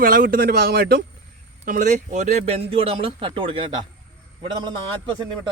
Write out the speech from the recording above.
വിളവ് കിട്ടുന്നതിന്റെ ഭാഗമായിട്ടും നമ്മളിത് ഒരേ ബന്ധിയോടെ നമ്മൾ നട്ടു കൊടുക്കണം കേട്ടോ. ഇവിടെ നമ്മൾ 40 സെന്റിമീറ്റർ.